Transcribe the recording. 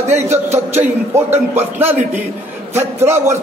Is such a important personality. 17 वर्ष.